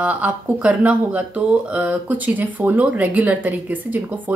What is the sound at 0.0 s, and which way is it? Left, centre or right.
Speech, right.